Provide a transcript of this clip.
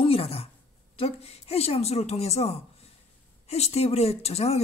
동일하다. 즉 hash 함수를 통해서 hash table에 저장하게.